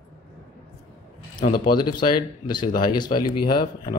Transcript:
On the positive side, this is the highest value we have, and